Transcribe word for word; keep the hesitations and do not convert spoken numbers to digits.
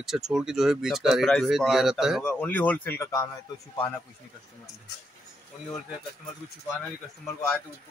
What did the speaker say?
छोड़ के जो है बीच का रेट जो है दिया रहता है। ओनली होलसेल का काम है तो छुपाना कुछ नहीं कस्टमर से, only wholesale customer को छुपाना नहीं, कस्टमर को आए तो।